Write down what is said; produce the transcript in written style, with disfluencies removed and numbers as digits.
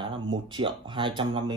Là 1.250.000.